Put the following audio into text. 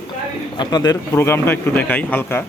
আপনাদের প্রোগ্রামটা একটু দেখাই হালকা।